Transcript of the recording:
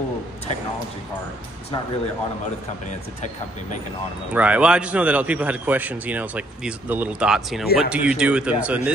Technology car. It's not really an automotive company. It's a tech company making automotive. Right. Well, I just know that people had questions, you know, it's like these the little dots, you know, what do you do with them? So in